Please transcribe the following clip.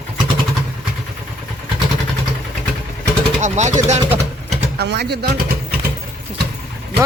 આ માજે દાણ, આ માજે દાણ.